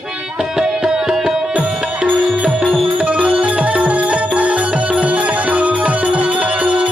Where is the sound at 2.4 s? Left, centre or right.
Right.